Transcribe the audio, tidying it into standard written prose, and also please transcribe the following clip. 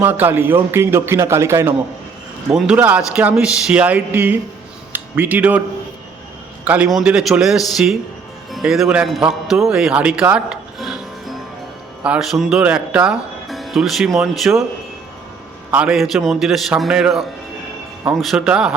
মা কালী, ওম ক্রিং দক্ষিণা কালিকায় নমঃ। বন্ধুরা, আজকে আমি CID BT road Kali মন্দিরে চলে এসেছি। এই দেখুন এক ভক্ত, এই হাড়ি কাঠ আর সুন্দর একটা তুলসী মঞ্চ, আর এই হচ্ছে মন্দিরের সামনের অংশটা।